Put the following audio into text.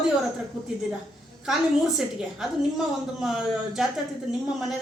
ಮೋದಿಯವರ ಹತ್ರ ಕೂತಿದ್ದೀರಾ ಖಾಲಿ 3 ಸೀಟ್ಗೆ. ಅದು ನಿಮ್ಮ ಒಂದು ಜಾತ್ಯತೀತ ನಿಮ್ಮ ಮನೆ.